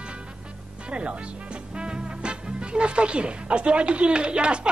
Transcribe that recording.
Τρελός είναι. Τι είναι αυτά, κύριε; Αστειάκι, κύριε, για να σπάσει.